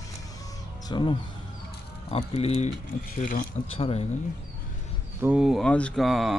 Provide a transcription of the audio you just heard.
चलो आपके लिए अच्छा रहेगा ये। तो आज का।